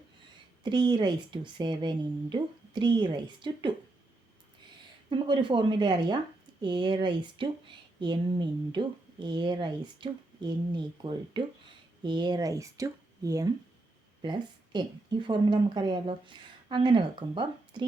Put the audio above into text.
3 raise to 7 into 3 raise to 2. നമുക്കൊരു formula അറിയാം, a raise to m into a raise to n equal to a raise to m plus n. ഈ formula നമുക്കറിയാമല്ലോ. അങ്ങനെ വെക്കുമ്പം three